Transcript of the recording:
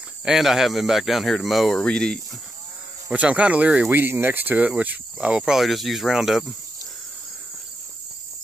And I haven't been back down here to mow or weed eat, which I'm kind of leery of weed eating next to it, which I will probably just use Roundup.